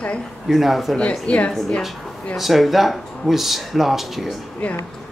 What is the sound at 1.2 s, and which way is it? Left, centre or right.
Speech, left.